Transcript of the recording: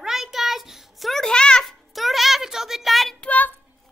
Right, guys, third half, it's only 9 and 12.